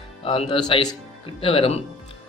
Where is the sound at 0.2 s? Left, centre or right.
Left.